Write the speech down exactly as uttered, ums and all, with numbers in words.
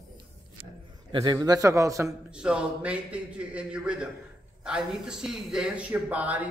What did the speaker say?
I say, let's talk about some. So main thing to in your rhythm. I need to see you dance your body.